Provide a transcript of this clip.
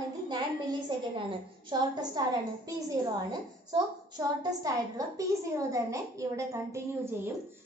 9 milli second ആണ്. Shortest ആരാണ്? P0 ആണ്. സോ ഷോർട്ടസ്റ്റ് ആയിട്ടുള്ള P0 തന്നെ ഇവിടെ കണ്ടിന്യൂ ചെയ്യും.